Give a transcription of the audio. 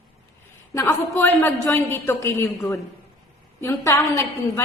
Nang ako po ay mag-join dito kay LiveGood, yung taong nag-invite